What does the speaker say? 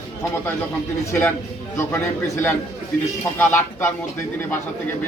ক্ষমতায় যখন তিনি ছিলেন, যখন এমপি ছিলেন, তিনি সকাল 8টার মধ্যেই তিনি বাসা থেকে।